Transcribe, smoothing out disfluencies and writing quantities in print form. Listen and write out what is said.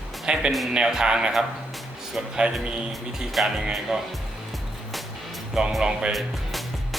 ให้เป็นแนวทางนะครับ ส่วนใครจะมีวิธีการยังไงก็ ลองไป